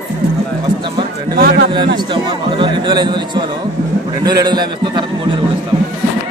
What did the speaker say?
వస్తుందమ్మా. 2750 ఇస్తామమ్మా. మొదటి 2500 ఇచ్చేవాళ్ళు, ఇప్పుడు 2750 ఇస్తాం, తర్వాత 3000 కూడా ఇస్తాము.